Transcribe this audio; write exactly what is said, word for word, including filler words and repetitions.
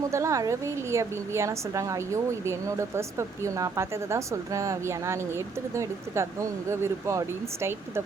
முதல்ல அழவே இல்லையே அப்படின்னு வியானா சொல்கிறாங்க. ஐயோ, இது என்னோட பெர்ஸ்பெக்டிவ், நான் பார்த்ததை தான் சொல்கிறேன் வியானா, நீங்கள் எடுத்துக்கிறதும் எடுத்துக்காததும் உங்கள் விருப்பம் அப்படின்னு straight to the.